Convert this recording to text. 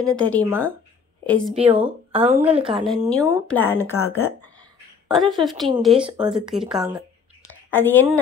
தெரியுமா? எஸ்பிஓ அவங்களுக்கான நியூ பிளானுக்காக ஒரு 15 டேஸ் ஒதுக்கியிருக்காங்க. அது என்ன?